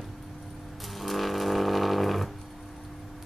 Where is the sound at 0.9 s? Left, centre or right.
Centre.